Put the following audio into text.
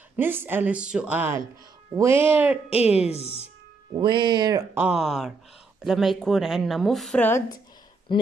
نسأل السؤال where is، where are. لما يكون عندنا مفرد.